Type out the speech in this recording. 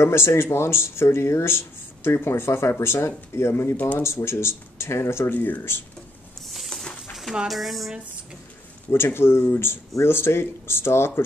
Government savings bonds, 30 years, 3.55%. You have muni bonds, which is 10 or 30 years. Moderate risk. Which includes real estate, stock, which